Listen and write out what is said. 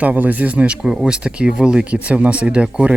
Ставили зі знижкою ось такий великий, це в нас йде.